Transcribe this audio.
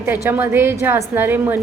त्याच्यामध्ये जे असणारे मणी.